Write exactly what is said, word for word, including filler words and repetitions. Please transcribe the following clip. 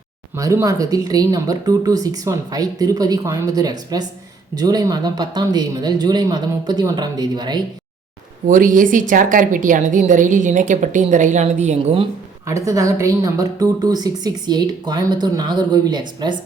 மறுமார்க்கத்தில் train number two two six one five Tirupati Coimbatore express July மாதம் பத்தாம் தேதி முதல் ஜூலை மாதம் முப்பத்தி ஒன்றாம் தேதி வரை ஒரு ஏசி சேர்கார் பெட்டியானது இந்த ரயிலில் இணைக்கப்பட்டு இந்த ரயிலானது இயங்கும். அடுத்ததாக train number two two six six eight Coimbatore Nagercoil express.